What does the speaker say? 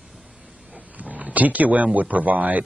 TQM would provide